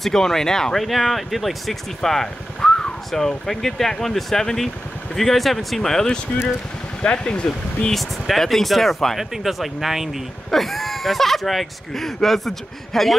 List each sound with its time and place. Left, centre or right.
0.0 s speech: centre
7.9 s speech: centre